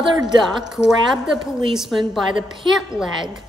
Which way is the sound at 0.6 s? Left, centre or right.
Centre.